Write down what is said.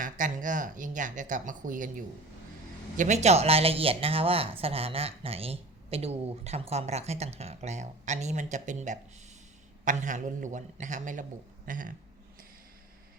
กันก็ยังอยากจะกลับมาคุยกันอยู่ ยังไม่เจาะรายละเอียดนะคะว่าสถานะไหนไปดูทำความรักให้ต่างหากแล้ว อันนี้มันจะเป็นแบบ ปัญหาล้วนๆนะคะ ไม่ระบุนะคะ